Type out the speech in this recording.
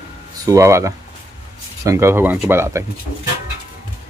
सुआ वाला शंकर भगवान के बारात आही।